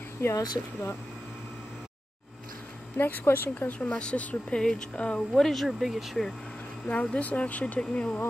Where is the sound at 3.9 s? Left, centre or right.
Left.